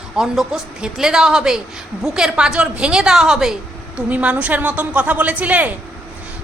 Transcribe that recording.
অন্ডকোষ থেতলে দেওয়া হবে, বুকের পাঁজর ভেঙে দেওয়া হবে। তুমি মানুষের মতন কথা বলেছিলে?